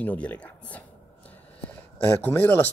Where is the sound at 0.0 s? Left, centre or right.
Centre.